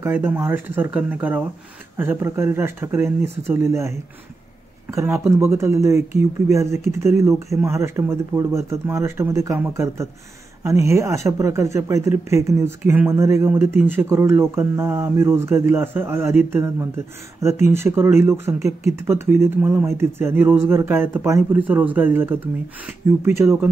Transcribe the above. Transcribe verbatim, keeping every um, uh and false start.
कायदा महाराष्ट्र सरकारने करावा, अशा प्रकारे राज ठाकरे यांनी सुचवलेले आहे. कारण आपण बघत आलेलो आहे की यू पी बिहारचे कितीतरी लोक हे महाराष्ट्रामध्ये पोट भरतात, महाराष्ट्रामध्ये कामं करतात आणि हे अशा प्रकारच्या काहीतरी फेक न्यूज की मनरेगामध्ये तीनशे करोड लोकांना आम्ही रोजगार दिला असं आदित्यनाथ म्हणतात. आता तीनशे करोड ही लोकसंख्या कितपत होईल हे तुम्हाला माहितीच आहे. आणि रोजगार काय, तर पाणीपुरीचा रोजगार दिला का तुम्ही? यू पीच्या लोकांना.